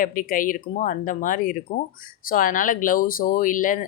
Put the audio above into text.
எப்படி கை இருக்குமோ அந்த மாதிரி இருக்கும். ஸோ அதனால் க்ளவுஸோ இல்லை.